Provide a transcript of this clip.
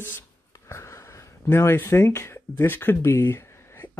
Now I think this could be